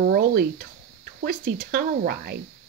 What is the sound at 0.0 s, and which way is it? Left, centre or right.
Speech, right.